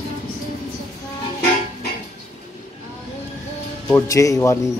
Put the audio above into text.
Ford JA1.